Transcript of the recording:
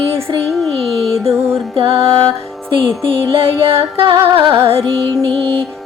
Shri Durga స్థితిలయకారిణి.